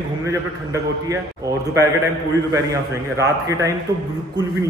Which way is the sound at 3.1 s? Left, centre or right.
Centre.